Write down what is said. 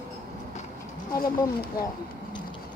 Arabamızı.